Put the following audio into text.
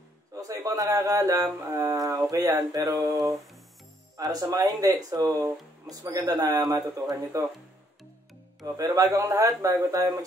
So sa ibang nakakaalam, okay yan, pero para sa mga hindi, so mas maganda na matutuhan nyo to. So, pero bago ang lahat, bago tayo mag